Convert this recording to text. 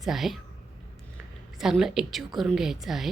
आहे. चांगलं एकजीव करून घ्यायचं आहे.